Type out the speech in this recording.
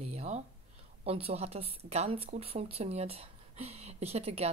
Leer. Und so hat das ganz gut funktioniert. Ich hätte gerne